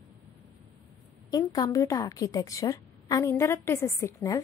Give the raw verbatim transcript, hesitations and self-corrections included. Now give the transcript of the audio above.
In computer architecture, an interrupt is a signal.